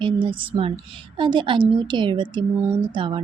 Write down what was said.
എന്ന ഇസ്മാണ്. അത് 573 തവണ.